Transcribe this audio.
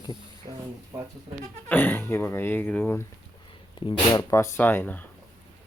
हे बघा, 1, 2, 3, 4, 5, 6 आहे ना.